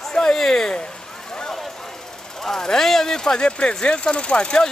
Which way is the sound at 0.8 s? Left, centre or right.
Centre.